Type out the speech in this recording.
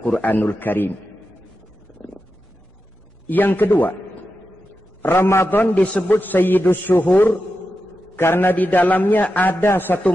Quranul Karim. Yang kedua, Ramadan disebut Sayyidus Syuhur karena di dalamnya ada satu